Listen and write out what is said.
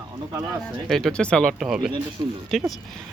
অন্য কালার আছে। এইটা হচ্ছে সালোয়ারটা হবে। ডিজাইনটা সুন্দর। ঠিক আছে।